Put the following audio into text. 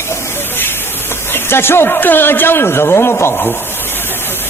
တချို့ကံအကြောင်းကိုသဘောမပေါက်ဘူး။